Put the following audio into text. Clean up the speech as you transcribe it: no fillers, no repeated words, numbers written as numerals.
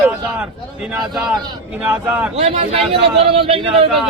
3000, 3000, 3000।